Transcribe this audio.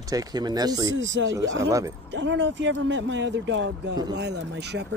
Take him and Nestle. This is, I love it. I don't know if you ever met my other dog, Lila, my shepherd.